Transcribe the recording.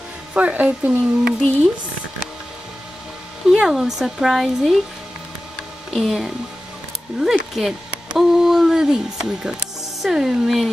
For opening these yellow surprise egg, and look at all of these. We got so many.